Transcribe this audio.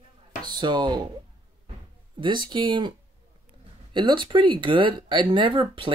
So this game, it looks pretty good. I never played.